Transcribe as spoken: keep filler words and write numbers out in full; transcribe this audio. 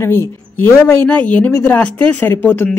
ఏవైనా ఎనిమిది రాస్తే సరిపోతుంది.